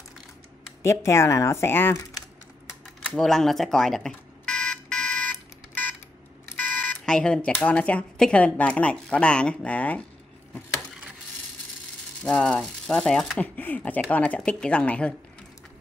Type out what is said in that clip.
Tiếp theo là nó sẽ vô lăng, nó sẽ còi được này. Hay hơn, trẻ con nó sẽ thích hơn. Và cái này có đà nhé. Đấy. Rồi, có thấy không? Và trẻ con nó sẽ thích cái dòng này hơn.